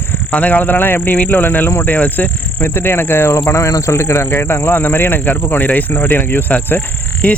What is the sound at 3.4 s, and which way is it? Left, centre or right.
Speech, left.